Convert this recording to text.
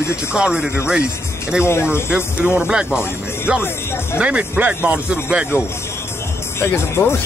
To get your car ready to race, and they want to blackball you, man. Y'all name it blackball instead of black gold. I think it's a bullshit.